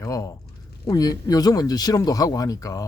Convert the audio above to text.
그럼 요즘은 이제 실험도 하고 하니까.